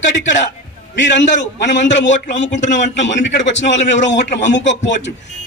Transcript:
ఇక్కడ మీరందరూ మనమందరం ఓట్లు అమ్ముకుంటున్నాం అంటున్నాం. మనం ఇక్కడికి వచ్చిన వాళ్ళం ఎవరో ఓట్లు అమ్ముకోకపోవచ్చు.